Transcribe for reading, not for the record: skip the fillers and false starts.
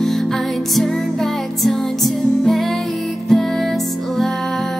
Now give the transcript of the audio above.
I turn back time to make this last.